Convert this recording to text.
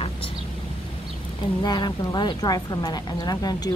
And then I'm going to let it dry for a minute, and then I'm going to do